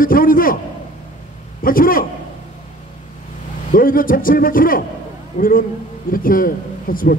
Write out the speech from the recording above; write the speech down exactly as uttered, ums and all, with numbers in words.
개헌이다! 밝혀라! 너희들의 정체를 밝혀라! 우리는 이렇게 할 수밖에.